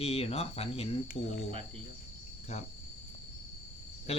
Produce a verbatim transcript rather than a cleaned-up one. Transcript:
ดีอยู่เนาะฝันเห็นปู่ ฝันดีครับ ครับ